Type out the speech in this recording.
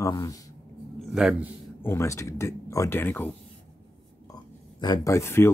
They're almost identical. They both feel